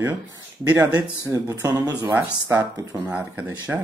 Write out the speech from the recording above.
Bir adet butonumuz var. Start butonu arkadaşlar.